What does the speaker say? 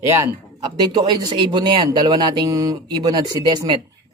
Ayan, update ko kayo sa ibon na yan. Dalawa nating ibon na si Desmet.